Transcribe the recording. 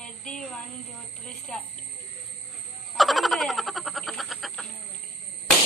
Ready, 1 2 3 start.